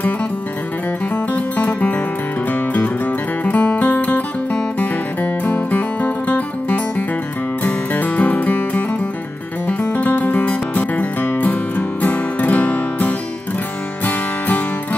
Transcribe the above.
(no speech)